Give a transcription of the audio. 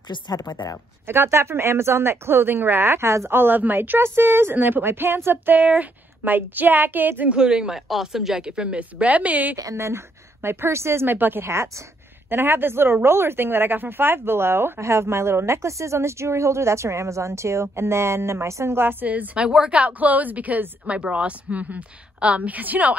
Just had to point that out. I got that from Amazon, that clothing rack. Has all of my dresses, and then I put my pants up there, my jackets, including my awesome jacket from Miss Remy, and then my purses, my bucket hats. Then I have this little roller thing that I got from Five Below. I have my little necklaces on this jewelry holder. That's from Amazon too. And then my sunglasses, my workout clothes, because my bras, because you know,